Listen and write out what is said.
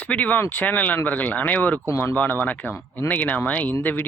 SPD form channel நண்பர்கள் அனைவருக்கும் அன்பான வணக்கம். இன்றைக்கி நாம் இந்த வீடியோ.